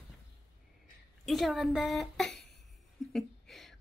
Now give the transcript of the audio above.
일 자러 간다.